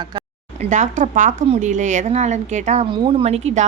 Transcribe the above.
டாக்டரை பார்க்க முடியல. எதனாலன்னு கேட்டால் 3 மணிக்கு.